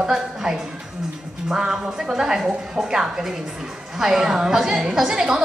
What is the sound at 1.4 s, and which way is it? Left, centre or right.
A woman's voice, centre.